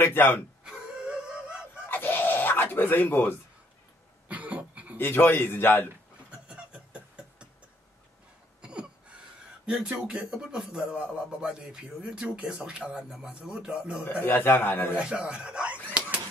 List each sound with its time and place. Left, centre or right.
0.0 s a man's voice: left
0.7 s wail: centre
1.9 s fowl: left
4.3 s cough: right
4.9 s a man's voice: left
6.4 s a sound: centre
8.5 s a sound: centre
9.7 s speech: centre
14.0 s a man's voice: left
15.0 s speech: centre